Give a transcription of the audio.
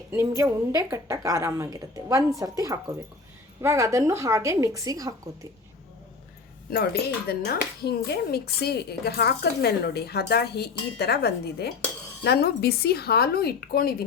ನಿಮಗೆ ಉಂಡೆ ಕಟ್ಟಕ್ಕೆ ಆರಾಮಾಗಿರುತ್ತೆ. ಒಂದು ಸರ್ತಿ ಹಾಕ್ಕೋಬೇಕು. ಇವಾಗ ಅದನ್ನು ಹಾಗೆ ಮಿಕ್ಸಿಗೆ ಹಾಕ್ಕೋತೀನಿ. ನೋಡಿ, ಇದನ್ನು ಹೀಗೆ ಮಿಕ್ಸಿಗೆ ಹಾಕಿದ್ಮೇಲೆ ನೋಡಿ, ಹದ ಈ ಥರ ಬಂದಿದೆ. ನಾನು ಬಿಸಿ ಹಾಲು ಇಟ್ಕೊಂಡಿದ್ದೀನಿ.